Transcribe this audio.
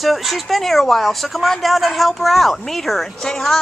So she's been here a while, so come on down and help her out. Meet her and say hi.